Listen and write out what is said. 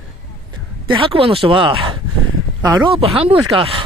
で、白馬の人は、ロープ半分しか。